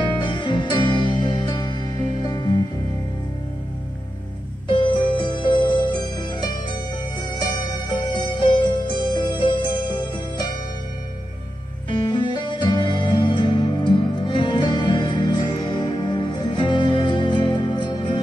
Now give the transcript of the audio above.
(no speech)